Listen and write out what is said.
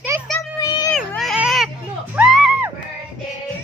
There's the mirror. Woo!